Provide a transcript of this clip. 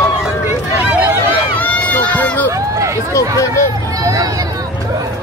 Let's go, Caleb. Let's go, Caleb.